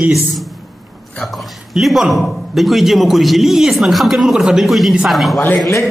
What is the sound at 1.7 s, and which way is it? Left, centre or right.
A man's voice, centre.